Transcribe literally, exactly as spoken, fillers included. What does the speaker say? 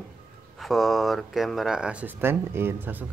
For camera assistant in Samsung.